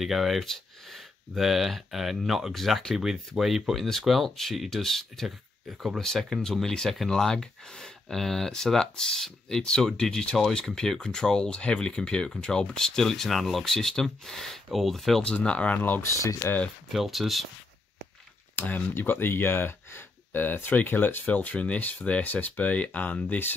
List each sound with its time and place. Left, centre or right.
0.0 s speech: centre
15.2 s speech: left
16.0 s speech: left
16.9 s speech: centre
18.6 s speech: left
21.3 s speech: left